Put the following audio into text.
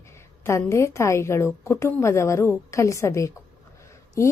ತಂದೆ ತಾಯಿಗಳು, ಕುಟುಂಬದವರು ಕಲಿಸಬೇಕು. ಈ.